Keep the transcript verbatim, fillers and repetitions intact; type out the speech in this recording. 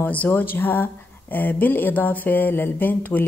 زوجها، بالإضافة للبنت واللي.